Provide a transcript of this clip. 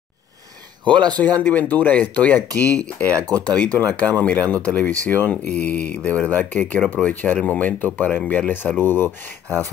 Hola, soy Jandy Ventura y estoy aquí acostadito en la cama mirando televisión y de verdad que quiero aprovechar el momento para enviarle saludos a